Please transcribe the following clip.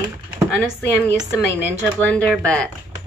Honestly, I'm used to my Ninja blender, but